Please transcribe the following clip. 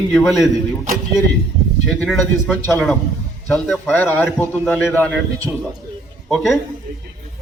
ఇవ్వలేదు. ఇది ఒకటి థియరీ. చేతి నిండా తీసుకొని చల్లడం, చల్లితే ఫైర్ ఆరిపోతుందా లేదా అనేది చూద్దాం. ఓకే.